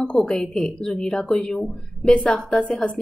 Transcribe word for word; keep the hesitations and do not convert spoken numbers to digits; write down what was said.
हो गए थे। जुनीरा को यूं बेसाख्ता से हंसने।